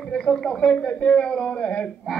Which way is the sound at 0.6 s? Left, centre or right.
Left.